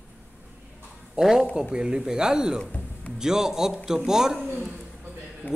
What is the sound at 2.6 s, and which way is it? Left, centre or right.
Music, left.